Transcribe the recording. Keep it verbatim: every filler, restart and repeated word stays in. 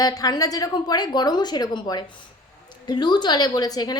ঠান্ডা যেরকম পড়ে, গরমও সেরকম পড়ে। লু চলে বলেছে এখানে।